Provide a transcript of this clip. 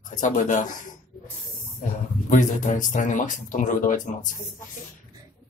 Хотя бы до выезда с тройной максимум, потом уже выдавать эмоции.